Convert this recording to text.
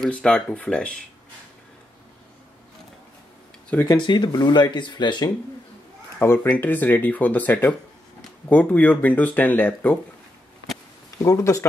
Will start to flash. So we can see the blue light is flashing. Our printer is ready for the setup. Go to your Windows 10 laptop. Go to the